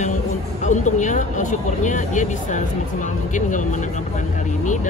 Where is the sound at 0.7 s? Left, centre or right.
Left.